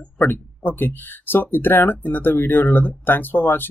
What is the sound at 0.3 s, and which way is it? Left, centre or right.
Speech, left.